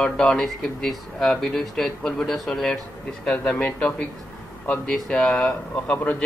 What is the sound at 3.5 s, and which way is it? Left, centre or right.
Speech, centre.